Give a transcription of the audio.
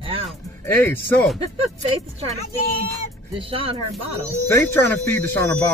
Out. Hey, so Faith is trying to feed Deshaun her bottle. Faith trying to feed Deshaun her bottle.